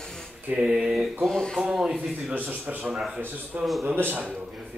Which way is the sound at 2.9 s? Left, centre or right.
Centre.